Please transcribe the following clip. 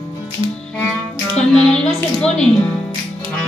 Cuando el alba se pone.